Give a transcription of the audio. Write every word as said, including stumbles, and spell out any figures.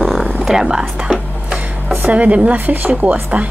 treaba asta. Să vedem, la fel și cu ăsta.